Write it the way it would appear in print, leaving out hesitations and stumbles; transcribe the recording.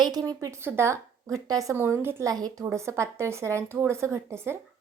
इथे मी पीठसुद्धा घट्ट असं मळून घेतलं आहे, थोडंसं पातळसर आणि थोडंसं घट्टसर.